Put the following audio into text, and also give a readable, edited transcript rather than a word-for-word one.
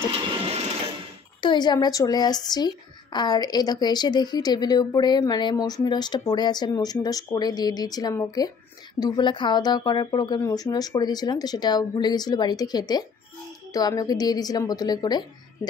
তো এই যে আমরা চলে আসছি। আর এই দেখো, এসে দেখি টেবিলের উপরে মানে মৌসুমি রসটা পড়ে আছে। আমি মৌসুমি রস করে দিয়ে দিয়েছিলাম ওকে। দুপুরবেলা খাওয়া দাওয়া করার পর ওকে আমি মৌসুমি রস করে দিয়েছিলাম, তো সেটা ভুলে গেছিলো বাড়িতে খেতে, তো আমি ওকে দিয়ে দিয়েছিলাম বোতলে করে।